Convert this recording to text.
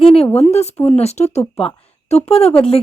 ಹಾಗೆಯೇ 1 ಸ್ಪೂನ್ನಷ್ಟು ತುಪ್ಪ. ತುಪ್ಪದ ಬದಲಿಗೆ.